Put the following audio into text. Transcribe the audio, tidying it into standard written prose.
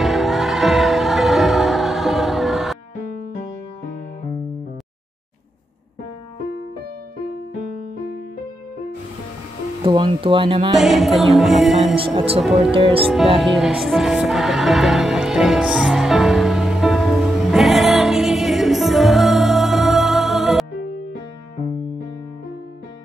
Tuwang-tuwa naman ang kanyang mga fans at supporters dahil sa kabaitan ng aktres.